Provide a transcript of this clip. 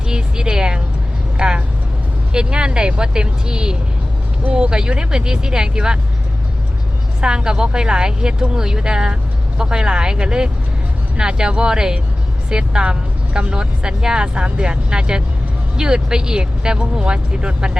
ที่สีแดงกะ เฮ็ดงานได้บ่เต็มที่ อูก็อยู่ในพื้นที่สีแดงที่ว่า สร้างก็บ่ค่อยหลายเฮ็ดทุกมื้ออยู่แต่ บ่ค่อยหลายก็เลย น่าจะบ่ได้เสร็จตามกำหนดสัญญา3 เดือน น่าจะ ยืดไปอีก แต่บ่ฮู้ว่าสิโดนปานใด.